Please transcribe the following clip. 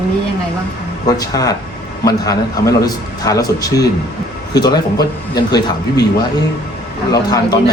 นี้ยังไงบ้างคะ รสชาติมันทานแล้วทำให้เราได้ทานแล้วสดชื่น คือตอนแรกผมก็ยังเคยถามพี่บีว่า เอ๊ะเราทานตอนไหน